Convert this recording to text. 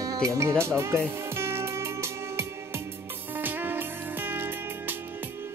Tiếng thì rất là ok.